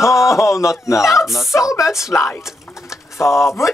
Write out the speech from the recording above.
Oh, not now. Not so much light. For.